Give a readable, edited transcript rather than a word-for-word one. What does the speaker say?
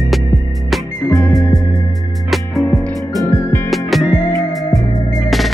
(no speech)